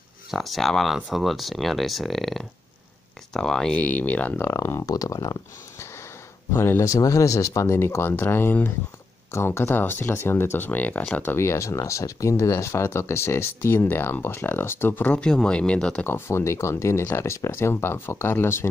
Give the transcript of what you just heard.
O sea, se ha abalanzado el señor ese que estaba ahí mirando a un puto balón. Vale, las imágenes se expanden y contraen con cada oscilación de tus muñecas. La autovía es una serpiente de asfalto que se extiende a ambos lados. Tu propio movimiento te confunde y contienes la respiración para enfocar los